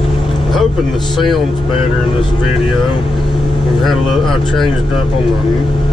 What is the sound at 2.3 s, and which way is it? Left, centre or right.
Speech, centre.